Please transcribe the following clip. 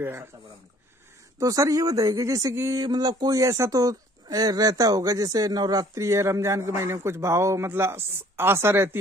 तो सर ये बताइए कि जैसे कि मतलब कोई ऐसा तो रहता होगा जैसे नवरात्रि है, रमजान के महीने में कुछ भाव मतलब आशा रहती।